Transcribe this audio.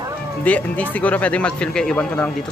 Hindi siguro pwedeng mag-film kaya iwan ko na lang dito.